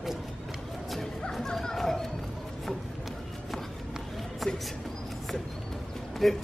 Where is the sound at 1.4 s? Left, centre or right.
Centre.